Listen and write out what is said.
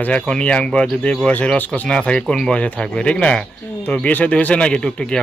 আচ্ছা, এখন ইয়াং বয়স, যদি এই বয়সে রসকস না থাকে কোন বয়সে থাকবে, ঠিক না? তো বিয়ে শাদী হয়েছে নাকি টুকটুকি?